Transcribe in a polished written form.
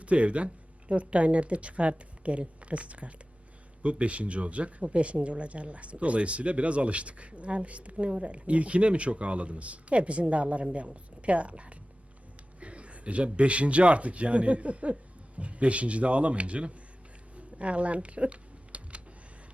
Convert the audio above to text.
Evden. Dört tane de çıkardım gelin, kız çıkardım. Bu beşinci olacak. Bu beşinci olacak Allah'ım. Dolayısıyla biraz alıştık. Alıştık ne oraya. İlkine mi çok ağladınız? Hepsini de ağlarım ben kuzum. Pek ağlarım. E canım, beşinci artık yani. Beşinci de ağlamayın canım. Ağlanır.